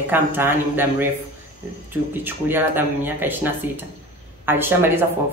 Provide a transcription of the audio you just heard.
Amekaa mtaani muda mrefu, tukichukulia labda miaka 26, alishamaliza form.